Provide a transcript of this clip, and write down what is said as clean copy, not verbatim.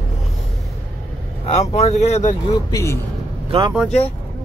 हम पहुंच गए इधर यूपी। कहाँ पहुंचे?